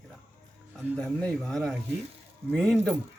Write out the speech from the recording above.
அந்த அன்னை வாராகி மீண்டும்.